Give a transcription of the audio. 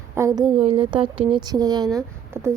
একদিন রইলে তো আর টেনে ছিঁড়া যায় না, তাতে।